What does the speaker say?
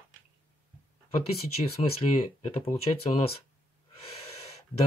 По 1000, в смысле, это получается у нас до